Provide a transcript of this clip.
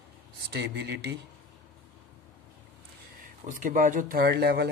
Stability. उसके बाद जो थर्ड लेवल।